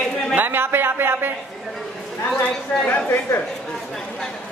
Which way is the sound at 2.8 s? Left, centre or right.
Left.